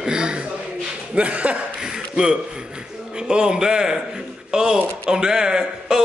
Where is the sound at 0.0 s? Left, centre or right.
Centre.